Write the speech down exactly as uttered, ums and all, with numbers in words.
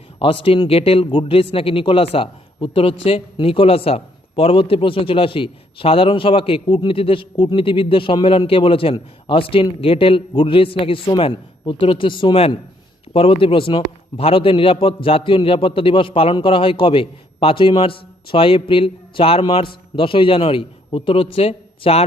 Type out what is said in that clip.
Austin, গেটেল, Goodrich নাকি নিকোলাসা? উত্তর হচ্ছে নিকোলাসা। পরবর্তী প্রশ্ন চলে আসি, সাধারণ সভাকে কূটনীতিদের কূটনীতিবিদদের সম্মেলন কে বলেছেন? অস্টিন, গেটেল, গুডরিচ নাকি সুম্যান? উত্তর হচ্ছে সুম্যান। পরবর্তী প্রশ্ন, ভারতের নিরাপদ জাতীয় নিরাপত্তা দিবস পালন করা হয় কবে? পাঁচই মার্চ, ছয় এপ্রিল, চার মার্চ, দশই জানুয়ারি। উত্তর হচ্ছে চার।